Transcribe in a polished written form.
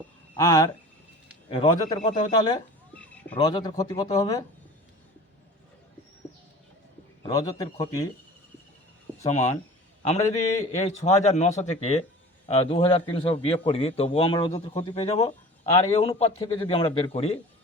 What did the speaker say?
আর রজতের কত হবে তাহলে? রজতের ক্ষতি কত হবে? রজতের ক্ষতি সমান, আমরা যদি এই 6900 থেকে 2300 বিয়োগ করে দিই, তবুও আমরা রজতের ক্ষতি পেয়ে যাব। আর এই অনুপাত থেকে যদি আমরা বের করি।